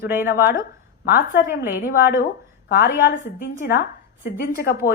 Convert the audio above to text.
వాడు, మాత్సర్యం లేనివాడు, కార్యాలు సిద్ధించినా సిద్ధించకపోయినా.